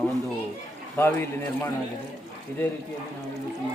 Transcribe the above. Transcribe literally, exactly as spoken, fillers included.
ಒಂದು ಬಾವಿ ಇಲ್ಲಿ ನಿರ್ಮಾಣ ಆಗಿದೆ. ಇದೇ ರೀತಿಯಲ್ಲಿ ನಾವು ಇಲ್ಲಿ ಸುಮಾರು.